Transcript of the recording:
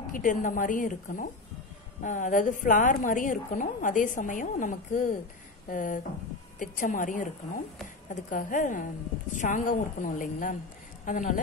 தூக்கிட்டு இருந்த மாதிரியும் இருக்கணும், அதாவது ஃப்ளார் மாதிரியும் இருக்கணும், அதே சமயம் நமக்கு தைச்ச மாதிரியும் இருக்கணும். அதுக்காக ஸ்ட்ராங்காகவும் இருக்கணும் இல்லைங்களா? அதனால்.